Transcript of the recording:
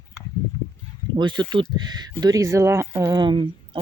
Ось отут дорізала.